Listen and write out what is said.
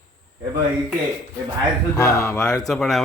हे बघ इथे, हे बाहेर सुद्धा. हा, बाहेरचं पण आहे.